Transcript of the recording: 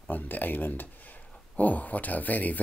on the island. Oh, what a very,